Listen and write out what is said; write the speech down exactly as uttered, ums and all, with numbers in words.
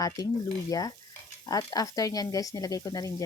Ating luya. At after nyan guys, nilagay ko na rin dyan.